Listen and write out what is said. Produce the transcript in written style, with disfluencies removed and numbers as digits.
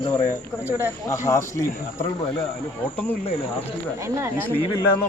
എന്താ പറയാ, ആ ഹാഫ് സ്ലീവ് അത്രേ ഉള്ളൂ. അതിൽ ഹോട്ടൊന്നും ഇല്ല, അതിൽ ഹാഫ് സ്ലീവ്. ഈ സ്ലീവ് ഇല്ല.